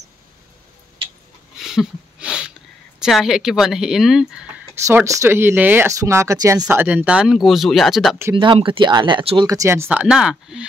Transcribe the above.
Cha hi akivon ahin, shorts chu ahile, asunga kachen sah den tan, go ju ya chu dap thim dam kati a le, achul kachen sah na.